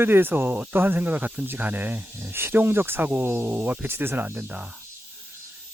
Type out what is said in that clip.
대해서 어떠한 생각을 갖든지 간에 실용적 사고와 배치돼서는 안 된다.